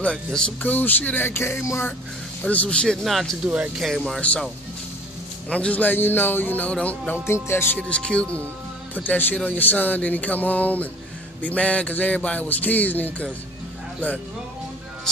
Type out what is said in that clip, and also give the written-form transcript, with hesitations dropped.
Look, there's some cool shit at Kmart, but there's some shit not to do at Kmart. So I'm just letting you know, don't think that shit is cute and put that shit on your son. Then he come home and be mad because everybody was teasing him. Because, look,